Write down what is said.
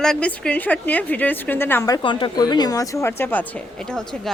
লাগবে স্ক্রিনশট নিয়ে ভিডিওর স্ক্রিনে নাম্বার কন্ট্যাক্ট করবেন, ইমো আছে, হোয়াটসঅ্যাপ আছে। এটা হচ্ছে।